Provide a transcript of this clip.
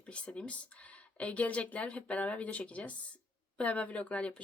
İstediğimiz. Gelecekler, hep beraber video çekeceğiz. Beraber vloglar yapacağız.